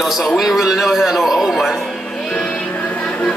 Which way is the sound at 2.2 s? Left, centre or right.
Centre.